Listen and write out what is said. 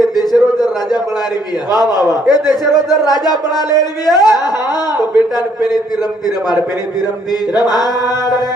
देशेरो जर राजा बणारे विया। वा, वा, वा। ए देशेरो जर राजा बणा लेर विया। हा, हा। तो बेटान पेनेती रमती रमाड, पेनेती रमती रमाड।